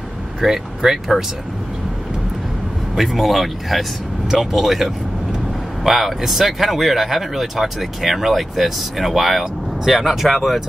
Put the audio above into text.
Great, great person. Leave him alone, you guys. Don't bully him. Wow, it's so kind of weird. I haven't really talked to the camera like this in a while. So yeah, I'm not traveling a